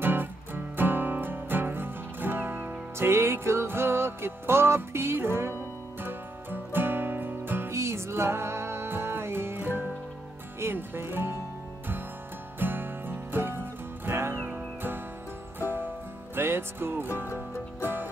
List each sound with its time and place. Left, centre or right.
0.0 s music: right
7.7 s music: right
10.6 s speech: right
12.5 s music: right